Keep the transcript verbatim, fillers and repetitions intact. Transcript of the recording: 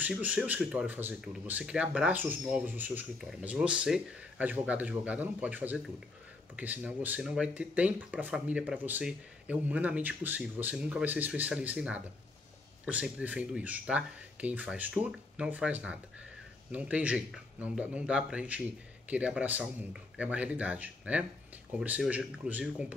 O seu escritório fazer tudo, você criar braços novos no seu escritório, mas você, advogado, advogada, não pode fazer tudo, porque senão você não vai ter tempo para a família, para você, é humanamente possível, você nunca vai ser especialista em nada. Eu sempre defendo isso, tá? Quem faz tudo, não faz nada. Não tem jeito, não dá, não dá pra gente querer abraçar o mundo, é uma realidade, né? Conversei hoje, inclusive, com o